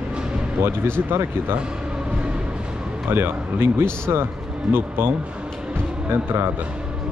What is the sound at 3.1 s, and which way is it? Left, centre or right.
Speech, right.